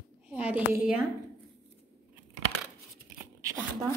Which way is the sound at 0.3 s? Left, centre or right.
Centre.